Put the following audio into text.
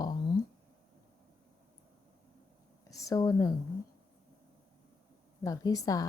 โซ่ 1หลักที่